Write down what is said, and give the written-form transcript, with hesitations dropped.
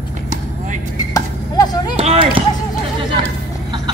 Hala, sorry. Ay! Sorry, sorry, sorry.